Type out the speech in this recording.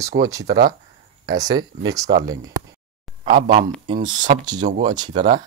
इसको अच्छी तरह ऐसे मिक्स कर लेंगे। अब हम इन सब चीज़ों को अच्छी तरह।